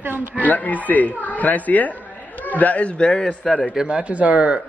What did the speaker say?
Let me see. Can I see it? That is very aesthetic. It matches our